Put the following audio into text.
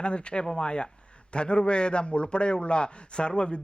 നിക്ഷേപമായ ധനുർവേദം ഉൾപ്പെടെയുള്ള സർവ്വ.